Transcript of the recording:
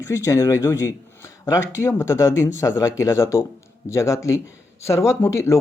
25 जानेवारी रोजी राष्ट्रीय मतदार दिन साजरा केला जातो. जगातली सर्वात मोठी लोक.